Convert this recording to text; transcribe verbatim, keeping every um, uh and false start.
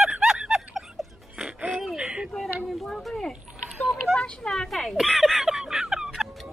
Hey, kwe ra nyimbo kwe. Tomi pashina kai.